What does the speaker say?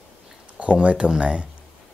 คงไว้ตรงไหน